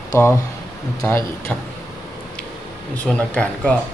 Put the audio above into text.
ต่อ จ้าอีกครับ ในส่วนอาการก็